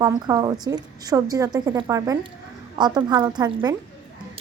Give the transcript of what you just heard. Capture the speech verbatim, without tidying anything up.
কম খাওয়া উচিত। সবজি যত খেতে পারবেন অত ভালো থাকবেন।